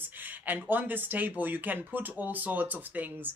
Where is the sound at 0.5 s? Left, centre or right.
Right.